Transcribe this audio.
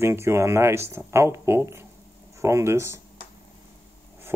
Giving you a nice output from this.